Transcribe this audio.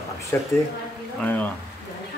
عم الشتي. أيوه.